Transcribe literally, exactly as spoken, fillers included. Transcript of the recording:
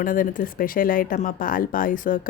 ഓണദിനത്തിൽ സ്പെഷ്യലായിട്ട് അമ്മ പാൽ പായസമൊക്കെ.